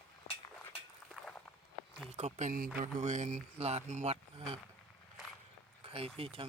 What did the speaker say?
นี่ก็เป็นบริเวณลานวัดนะฮะ ใครที่จะ